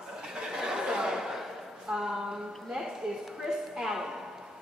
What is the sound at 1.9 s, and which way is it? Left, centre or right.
Speech, centre.